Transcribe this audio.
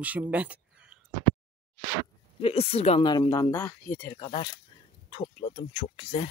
Ben. Ve ısırganlarımdan da yeteri kadar topladım. Çok güzel.